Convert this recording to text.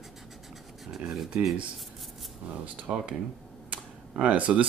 I added these while I was talking. All right, so this